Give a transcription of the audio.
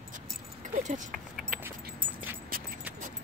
Come here, Touchy.